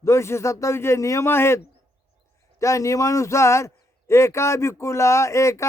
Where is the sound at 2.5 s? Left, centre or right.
Left.